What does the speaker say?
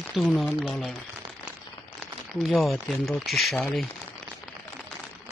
Tug no los lawm, kuj yog hais tias nrau tsis sav li.